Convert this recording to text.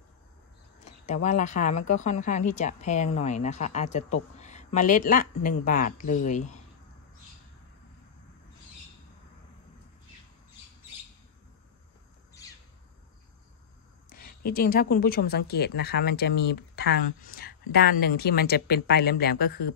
แต่ว่าราคามันก็ค่อนข้างที่จะแพงหน่อยนะคะ อาจจะตกเมล็ดละ1 บาทเลย ที่จริงถ้าคุณผู้ชมสังเกตนะคะ มันจะมีทาง ด้านหนึ่งที่มันจะเป็นปลายแหลมๆก็คือ